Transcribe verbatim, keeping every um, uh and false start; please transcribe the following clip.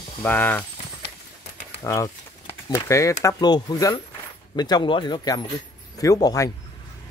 Và à, một cái táp lô hướng dẫn. Bên trong đó thì nó kèm một cái phiếu bảo hành.